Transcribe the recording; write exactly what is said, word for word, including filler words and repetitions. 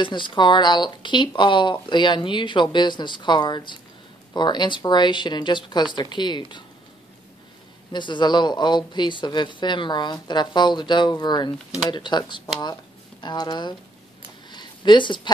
Business card. I keep all the unusual business cards for inspiration and just because they're cute. This is a little old piece of ephemera that I folded over and made a tuck spot out of. This is